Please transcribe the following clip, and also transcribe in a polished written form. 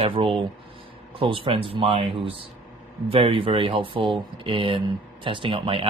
Several close friends of mine who's very, very helpful in testing out my